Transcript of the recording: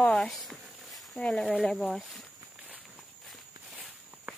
Bos. Wele, wele, bos.